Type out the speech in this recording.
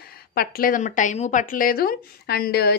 పట్టలేదు అనమాట, టైము పట్టలేదు. అండ్.